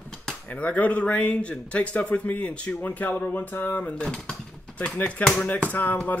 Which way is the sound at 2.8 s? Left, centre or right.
Left.